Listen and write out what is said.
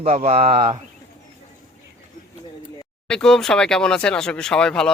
বাবা। আলাইকুম, সবাই কেমন আছেন? আশা করি সবাই ভালো।